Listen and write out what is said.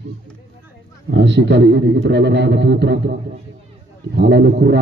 Masih kali ini Mitra Olahraga Putra dihalau oleh.